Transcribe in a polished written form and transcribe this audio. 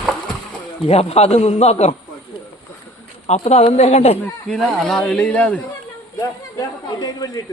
അപ്പൊ അത് നിന്നോക്കണം. അപ്പൊ അതെന്തേ കണ്ടേ? നിക്കില്ല, അല്ല, എളിയില്ല അത്.